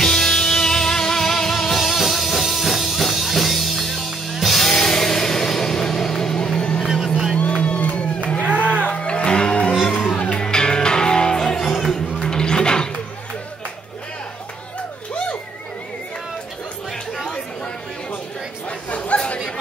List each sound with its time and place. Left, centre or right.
0.0 s music: centre
4.6 s music: centre
6.8 s vehicle: centre
7.3 s a sound: left
8.4 s music: right
8.9 s music: left
10.4 s music: left
11.5 s music: centre
12.2 s a sound: left
18.9 s chatter: left